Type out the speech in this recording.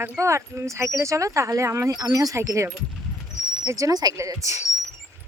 থাকবো, আর তুমি সাইকেলে চলো, তাহলে আমিও সাইকেলে যাবো, এর জন্য সাইকেলে যাচ্ছি।